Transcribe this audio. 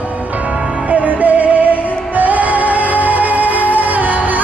Every day.